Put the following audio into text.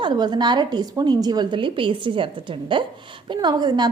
അതുപോലെ തന്നെ 1/2 ടീസ്പൂൺ ഇഞ്ചി വെളുത്തുള്ളി പേസ്റ്റ് ചേർത്തിട്ടുണ്ട്. പിന്നെ നമുക്കിതിനകത്ത്